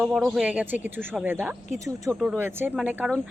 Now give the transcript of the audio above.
বড় হয়ে গেছে কিছু সবেদা, কিছু ছোট রয়েছে, মানে কারণ।